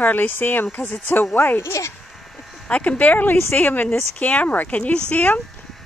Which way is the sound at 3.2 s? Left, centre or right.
Left.